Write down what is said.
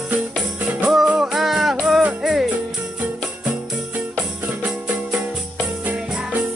Ho, ah, ho, eh.